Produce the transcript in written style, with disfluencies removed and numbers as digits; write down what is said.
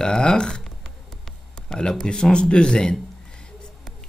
Quart à la puissance 2n.